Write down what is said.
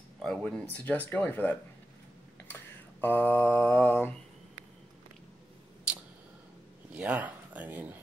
I wouldn't suggest going for that. Yeah, I mean,